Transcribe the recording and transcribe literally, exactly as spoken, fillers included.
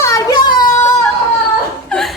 Yeah!